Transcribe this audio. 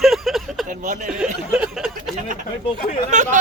เป็นบอลได้เลย ไม่โปรคุยนะ